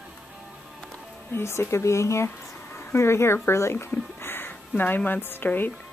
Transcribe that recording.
Are you sick of being here? We were here for like 9 months straight.